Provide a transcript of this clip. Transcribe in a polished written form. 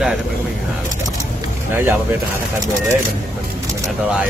ได้นะมันก็ไม่มีปัญหาหรอก นะอย่ามาเป็นปัญหาทางการเมืองเลยมันอันตราย